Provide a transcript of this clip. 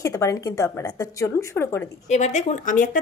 খেতে পারেন কিন্তু আপনারা। তো চলুন শুরু করে দিই। এবার দেখুন আমি একটা